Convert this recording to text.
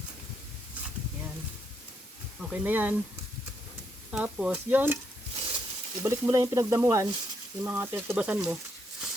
Yan. Okay na yan. Tapos, yon. Ibalik mo lang yung pinagdamuhan, yung mga pinagtabasan mo.